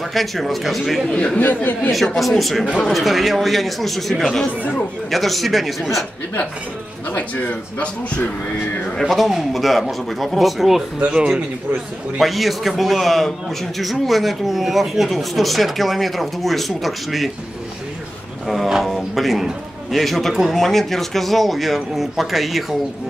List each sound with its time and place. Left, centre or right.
0.1 s speech: centre
1.1 s speech: left
1.4 s a man's voice: left
1.9 s speech: centre
7.2 s a man's voice: left
9.0 s speech: centre
11.0 s speech: right
12.2 s speech: centre
18.5 s speech: centre